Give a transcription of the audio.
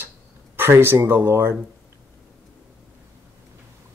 Praising the Lord.